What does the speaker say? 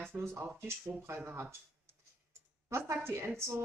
Einfluss auf die Strompreise hat. Was sagt die Enso?